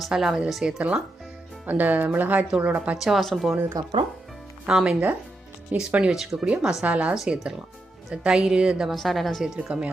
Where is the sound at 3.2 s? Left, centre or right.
Centre.